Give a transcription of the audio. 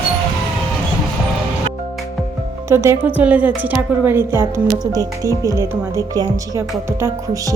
তো দেখো চলে যাচ্ছি ঠাকুর বাড়িতে, আর তোমরা তো দেখতেই পেলে তোমাদের ক্রিয়াংশিকা কতটা খুশি।